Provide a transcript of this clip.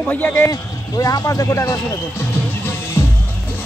भैया के। तो यहाँ पास देखो डेकोरेशन देखो।